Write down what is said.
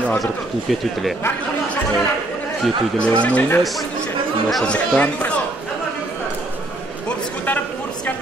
Азыр кутулуп кетүү деле оңой эмес. Ошондуктан.